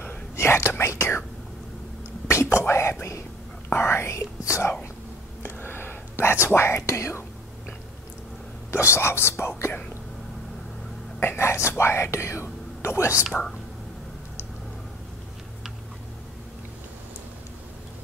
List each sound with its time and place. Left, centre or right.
0.4 s speech: left
2.2 s whispering: left
2.6 s speech: left
5.4 s whispering: left
6.4 s speech: left
8.7 s speech: left
11.1 s speech: left
13.3 s whispering: centre